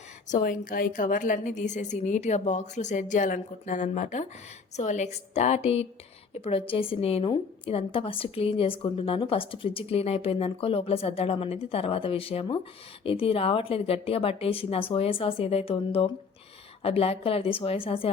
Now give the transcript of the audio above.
So ఇంకా ఈ కవర్లన్నీ తీసేసి నీట్గా బాక్స్లో సెట్ చేయాలనుకుంటున్నాను అనమాట. So let's start it. ఇప్పుడు వచ్చేసి నేను ఇదంతా ఫస్ట్ క్లీన్ చేసుకుంటున్నాను. First fridge clean అయిపోయింది అనుకో, లోపల సర్దడం అనేది తర్వాత విషయము. ఇది రావట్లేదు, గట్టిగా పట్టేసింది. ఆ సోయా సాస్ ఏదైతే ఉందో ఆ బ్లాక్ కలర్ది సోయా సాసే.